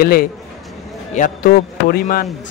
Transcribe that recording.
গেলে এত পরিমাণ।